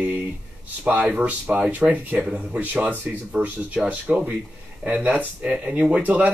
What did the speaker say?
A spy versus spy training camp. In other words, Sean Caesar versus Josh Scobee, and you wait till that